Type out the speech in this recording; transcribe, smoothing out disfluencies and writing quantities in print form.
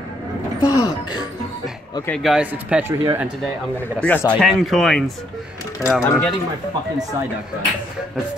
Fuck! Okay guys, it's Petri here, and today I'm gonna get a We got 10 coins. Yeah, I'm getting my fucking Psyduck, guys. Let's